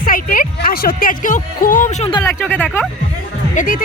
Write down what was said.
Excited. আর সত্যি আজকে ও খুব সুন্দর লাগছে ওকে, দেখো এদিকে।